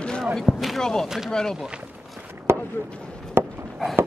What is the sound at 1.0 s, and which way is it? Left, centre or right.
Speech, centre.